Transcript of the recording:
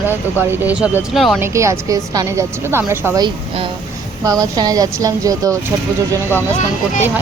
তো গাড়িটা এসব যাচ্ছিলো, আর অনেকেই আজকে স্নানে যাচ্ছিলো। তো আমরা সবাই গঙ্গা স্নানে যাচ্ছিলাম, যেহেতু ছট পুজোর জন্য গঙ্গা স্নান করতেই হয়।